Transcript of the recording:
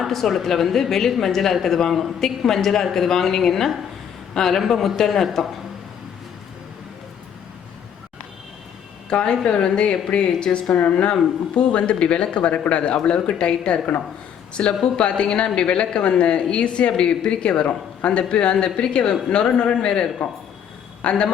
நாட்டு சோளத்தில் வந்து வெளிர் மஞ்சளாக இருக்கிறது வாங்கணும். திக் மஞ்சளாக இருக்கிறது வாங்கினீங்கன்னா ரொம்ப முத்தல்னு அர்த்தம். காலிஃப்ளவர் வந்து எப்படி சூஸ் பண்ணணும்னா, பூ வந்து இப்படி விளக்க வரக்கூடாது, அவ்வளவுக்கு டைட்டாக இருக்கணும். சில பூ பார்த்தீங்கன்னா இப்படி விளக்க வந்து ஈஸியாக அப்படி பிரிக்க வரும். அந்த பிரிக்க நொர நொரன்னு வேறு இருக்கும். அந்த.